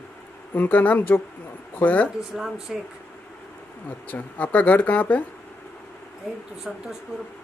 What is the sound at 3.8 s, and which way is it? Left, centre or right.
Speech, left.